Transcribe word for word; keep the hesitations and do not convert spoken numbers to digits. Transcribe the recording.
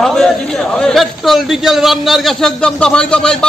Petrol, diesel, রান্নার গ্যাসের দাম দফায় দফায়।